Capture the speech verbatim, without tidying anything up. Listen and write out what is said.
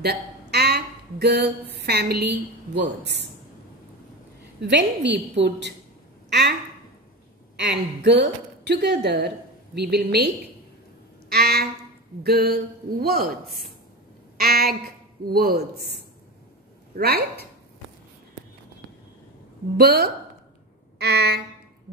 The A G family words. When we put A and G together, we will make A G words. Ag words. Right? B A.